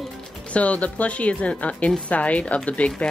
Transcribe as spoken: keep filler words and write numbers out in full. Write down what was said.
So the plushie isn't uh, inside of the big bag.